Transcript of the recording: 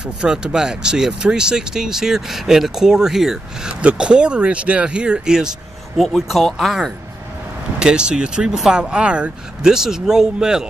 From front to back. So you have 3/16 here and a quarter here. The quarter inch down here is what we call iron. Okay, so your 3x5 iron. This is rolled metal.